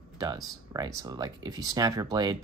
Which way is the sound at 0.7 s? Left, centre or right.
Centre.